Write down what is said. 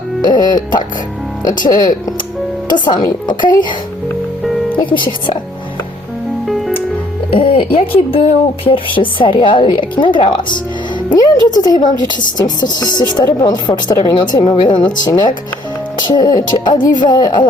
Tak. Znaczy, czasami, okej? Jak mi się chce. Jaki był pierwszy serial, jaki nagrałaś? Nie wiem, czy tutaj mam liczyć Team 134, bo on trwał 4 minuty i miał jeden odcinek, czy Alive.